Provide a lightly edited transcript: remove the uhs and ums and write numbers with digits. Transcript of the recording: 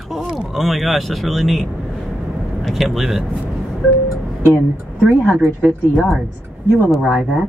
Cool. Oh my gosh, that's really neat. I can't believe it. In 350 yards, you will arrive at